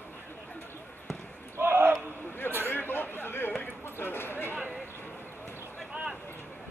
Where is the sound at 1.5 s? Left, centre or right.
Right.